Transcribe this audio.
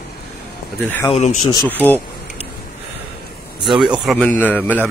غادي نحاولوا نمشيو نشوفوا زاوية أخرى من ملعب.